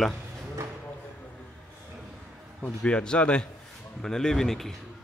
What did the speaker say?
Odbijati zadaj, ima na levi neki.